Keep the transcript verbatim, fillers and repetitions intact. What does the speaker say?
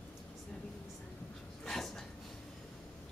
He's not eating sandwiches. Yes.